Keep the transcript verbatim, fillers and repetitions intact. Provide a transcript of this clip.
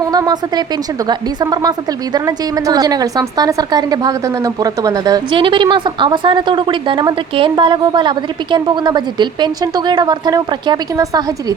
മൂന്നാം മാസത്തിലെ പെൻഷൻ തുക ഡിസംബർ മാസത്തിൽ വിതരണം ചെയ്യുമെന്ന സൂചനകൾ സംസ്ഥാന സർക്കാരിന്റെ ഭാഗത്തു നിന്നും പുറത്തുവന്നത്. ജനുവരി മാസം അവസാനത്തോടുകൂടി ധനമന്ത്രി കെ എൻ ബാലഗോപാൽ അവതരിപ്പിക്കാൻ പോകുന്ന ബജറ്റിൽ പെൻഷൻ തുകയുടെ വർധനവ് പ്രഖ്യാപിക്കുന്ന സാഹചര്യത്തിൽ.